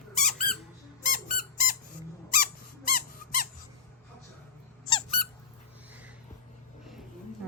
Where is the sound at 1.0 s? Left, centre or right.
Left.